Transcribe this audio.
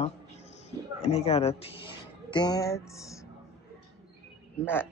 And they got a dance mat.